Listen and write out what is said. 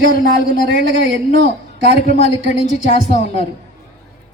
గారు 4.5 ఏళ్లుగా ఎన్నో కార్యక్రమాలు ఇక్కడి నుంచి చేస్తూ ఉన్నారు.